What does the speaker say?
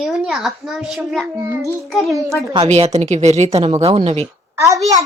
దేవుని ఆత్మ విషయంలో అంగీకరింపడు. అవి అతనికి వెర్రితనముగా ఉన్నవి. అవి.